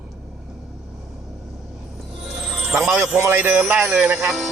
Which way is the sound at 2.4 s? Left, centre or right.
Centre.